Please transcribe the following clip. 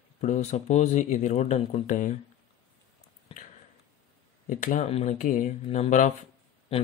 ఇప్పుడు సపోజ్ ఇది రోడ్డు అనుకుంటే ఇట్లా మనకి నెంబర్ ఆఫ్.